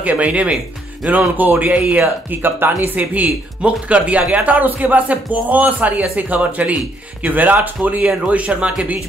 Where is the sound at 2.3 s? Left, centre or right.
Right.